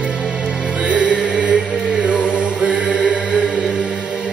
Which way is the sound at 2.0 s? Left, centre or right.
Right.